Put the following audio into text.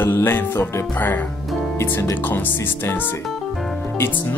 The length of the prayer, it's in the consistency. It's